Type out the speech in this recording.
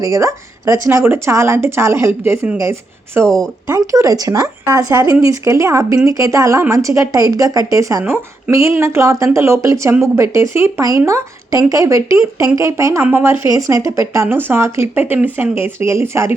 కదా. రచన కూడా చాలా అంటే చాలా హెల్ప్ చేసింది guys. So thank you రచన. ఆ శారీని తీసుకెళ్ళి ఆ బిందికైతే అలా మంచిగా టైట్గా కట్టేశాను. మిగిలిన క్లాత్ అంతా లోపలి చెంబుకు పెట్టేసి పైన టెంకాయ పెట్టి టెంకాయ పైన అమ్మవారి ఫేస్ని అయితే పెట్టాను. సో ఆ క్లిప్ అయితే మిస్ అయ్యాను guys, really sorry.